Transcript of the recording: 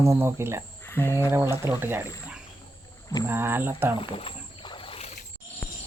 ഒന്നും നോക്കില്ല, നേരെ വെള്ളത്തിലോട്ട് ചാടി. നല്ല തണുപ്പ്.